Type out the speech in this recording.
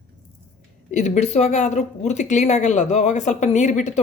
ಇದು ಬಿಡಿಸುವಾಗ ಆದರೂ ಪೂರ್ತಿ ಕ್ಲೀನ್ ಆಗಲ್ಲ ಅದು. ಅವಾಗ ಸ್ವಲ್ಪ ನೀರು ಬಿಟ್ಟು.